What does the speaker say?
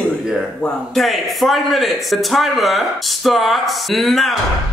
Yeah. Wow. Okay, 5 minutes. The timer starts now.